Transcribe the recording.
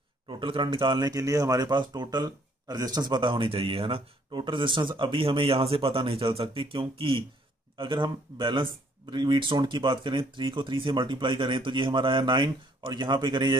Total current निकालने के लिए हमारे पास टोटल रेजिस्टेंस पता होनी चाहिए, है ना। टोटल रेजिस्टेंस अभी हमें यहाँ से पता नहीं चल सकती, क्योंकि अगर हम बैलेंस व्हीटस्टोन की बात करें, 3 को 3 से मल्टीप्लाई करें तो ये हमारा आया 9, और यहाँ पे करें।